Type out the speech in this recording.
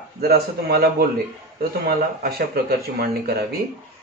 जर असं तुम्हाला बोलले तर तुम्हाला अशा प्रकारची मांडणी करावी.